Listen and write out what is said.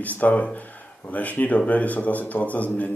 Výstavy. V dnešní době, kdy se ta situace změnila,